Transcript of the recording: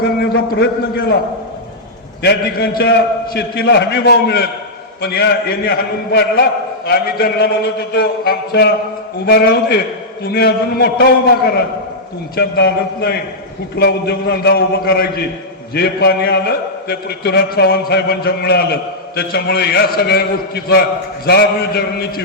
करण्याचा प्रयत्न केला. त्या ठिकाणच्या शेतीला हमी भाव मिळेल, पण यांनी हाणून पाडला. आम्ही त्यांना म्हणत होतो, आमचा उभा राहू दे, तुम्ही अजून मोठा उभा करा. तुमच्या दानत नाही कुठला उद्योगधंदा उभा करायची. जे पाणी आलं ते पृथ्वीराज चव्हाण साहेबांच्यामुळे आलं. त्याच्यामुळे या सगळ्या गोष्टीचा जाब विचारण्याची.